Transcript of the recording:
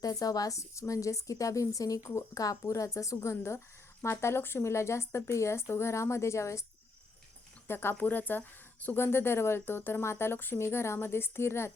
त्याचा वास म्हणजेच की त्या भीमसेनी कापुराचा सुगंध माता लक्ष्मीला जास्त प्रिय असतो. घरामध्ये ज्यावेळेस त्या कापुराचा सुगंध दरवळतो तर माता लक्ष्मी घरामध्ये स्थिर राहते.